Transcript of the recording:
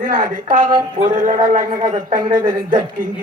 ना आधी. का बर? पोरे लढायला लागणार का, तंगड्या धरून झटकिंग.